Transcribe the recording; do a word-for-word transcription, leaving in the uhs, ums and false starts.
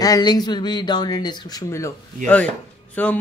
And links will be down in description below. Yes. Okay, so.